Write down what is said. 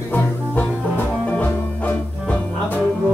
(no speech)